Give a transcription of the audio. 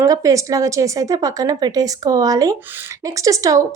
Paste లాగా చేసి అయితే పక్కన పెట్టేసుకోవాలి. Next stove